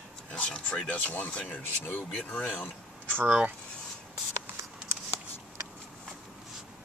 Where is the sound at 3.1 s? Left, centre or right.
Right.